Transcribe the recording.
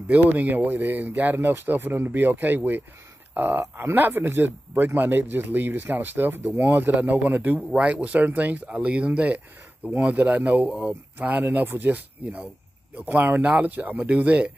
Building and got enough stuff for them to be okay with. I'm not going to just break my neck to just leave this kind of stuff. The ones that I know going to do right with certain things, I leave them that. The ones that I know are fine enough for just, you know, acquiring knowledge, I'm going to do that.